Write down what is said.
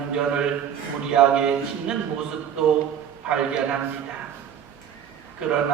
성전을 무리하게 짓는 모습도 발견합니다. 그러나